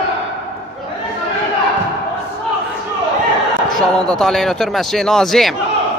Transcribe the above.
Şalonda Taleyin ötürməsi Nazim.